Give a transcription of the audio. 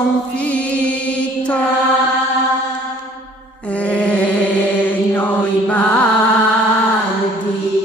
Sconfitta e noi baldi.